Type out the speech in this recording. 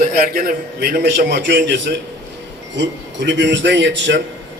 Ergene Velimeşe maçı öncesi kulübümüzden yetişen